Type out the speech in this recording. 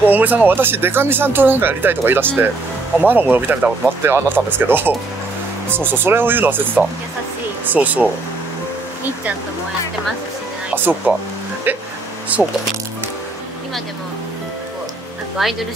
大森さんが私でか美さんとなんかやりたいとか言い出して、あ、マロも呼びたいみたいなことになってああなったんですけど、そうそう、それを言うの忘れてた。優しい。そうそう。みっちゃんともやってますしね。あ、そっか。え、そうか。今でもこう、あとアイドル。